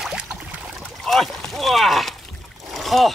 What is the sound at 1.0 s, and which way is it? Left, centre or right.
Rowboat, centre.